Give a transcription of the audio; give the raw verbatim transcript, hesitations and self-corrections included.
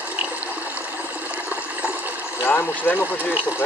Ja, hij moet zwemmen voor zuurstof, hè?